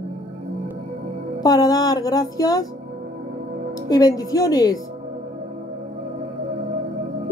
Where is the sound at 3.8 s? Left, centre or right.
Centre.